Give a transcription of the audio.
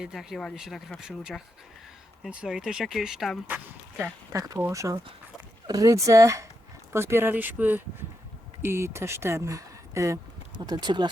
Tak nieładnie się nagrywa przy ludziach. Więc no i też jakieś tam te, tak położę. Rydze pozbieraliśmy i też ten, o ten ceglasty.